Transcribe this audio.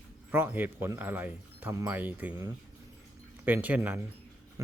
เพราะเหตุผลอะไรทำไมถึง เป็นเช่นนั้น